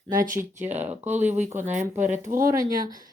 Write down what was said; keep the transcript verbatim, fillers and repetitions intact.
Значить, е, коли виконаємо перетворення,